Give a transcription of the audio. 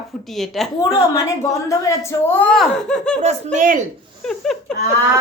ফুটি এটা। পুরো মানে গন্ধ বেরোচ্ছে, ও পুরো স্মেল।